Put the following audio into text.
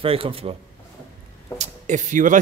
Very comfortable. If you would like